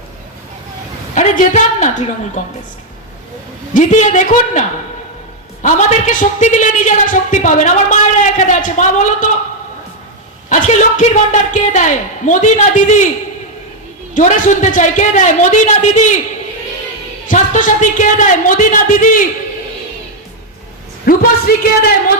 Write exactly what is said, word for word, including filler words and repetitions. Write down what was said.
আরে জেতান না তৃণমূল কংগ্রেসকে, জিতিয়ে দেখুন না। আমাদেরকে শক্তি দিলে নিজেরা শক্তি পাবেন। আমার মায়েরা এখানে আছে, মা বলো তো আজকে লক্ষ্মীর ভান্ডার কে দেয়, মোদি না দিদি? জোরে শুনতে চাই, কে দেয়, মোদি না দিদি? স্বাস্থ্যসাথী কে দেয়, মোদি না দিদি? রূপশ্রী কে দেয়, মোদি?